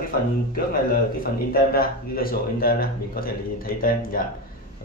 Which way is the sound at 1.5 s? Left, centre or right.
Left.